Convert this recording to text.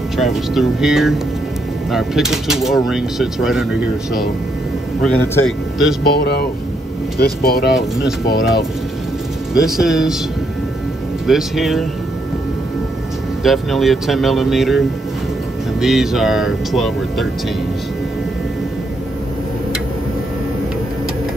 Travels through here, and our pickup tube O-ring sits right under here. So we're gonna take this bolt out, this bolt out, and this bolt out. This here, definitely a 10 millimeter, and these are 12 or 13s.